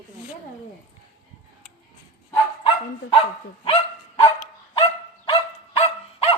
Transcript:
ఎంత వస్తుంది చెప్పు.